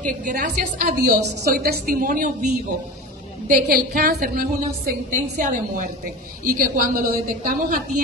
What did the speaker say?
Que gracias a Dios soy testimonio vivo de que el cáncer no es una sentencia de muerte y que cuando lo detectamos a tiempo.